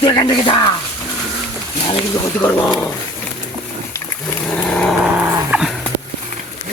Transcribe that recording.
তুই এখান থেকে যা, নাহলে কিন্তু ক্ষতি করবো।